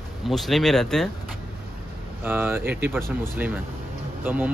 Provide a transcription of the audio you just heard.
मुस्लिम ही रहते हैं, 80% मुस्लिम है। तो।